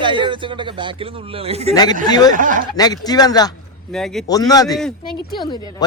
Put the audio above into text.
Negative എന്താ? ഒന്ന് മതി. നെഗറ്റീവ് ഒന്നുമില്ലല്ലോ.